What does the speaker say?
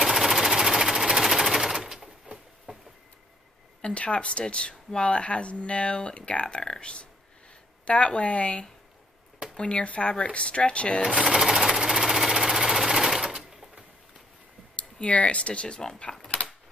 And top stitch while it has no gathers. That way, when your fabric stretches, your stitches won't pop.